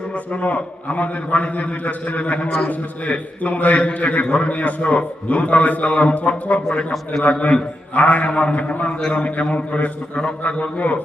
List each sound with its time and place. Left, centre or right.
0.3 s a man's voice: left